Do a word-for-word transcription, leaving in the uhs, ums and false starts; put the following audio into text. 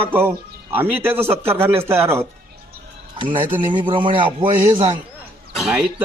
दाखव, आम्ही त्याचा सत्कार करण्यास तयार आहोत. आणि नाही तर नेहमीप्रमाणे अफवा हे सांग. नाही.